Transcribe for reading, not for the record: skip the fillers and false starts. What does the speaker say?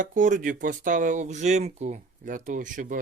Акорді поставив обжимку для того, щоб